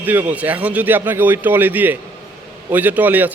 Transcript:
দিবে বলছে। এখন যদি আপনাকে ওই ট্রলি দিয়ে, ওই যে ট্রলি আছে।